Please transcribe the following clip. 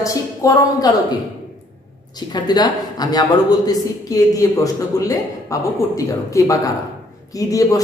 যাচ্ছি করণ কারকে। শিক্ষার্থীরা, আমি আবারও বলতেছি, কে দিয়ে প্রশ্ন করলে পাবো কর্তৃকারক, কে বা কারা। কি দিয়ে প্রশ্ন